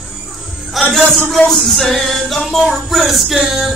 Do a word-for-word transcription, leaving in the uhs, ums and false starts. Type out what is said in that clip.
I got cirrhosis and I'm more at risk and.